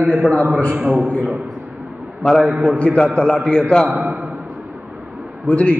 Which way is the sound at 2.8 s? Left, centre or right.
Left.